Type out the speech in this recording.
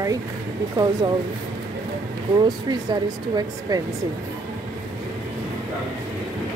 Because of groceries that is too expensive.